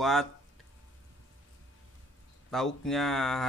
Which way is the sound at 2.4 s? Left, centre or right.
Centre.